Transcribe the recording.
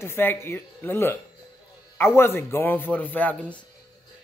The fact, look, I wasn't going for the Falcons.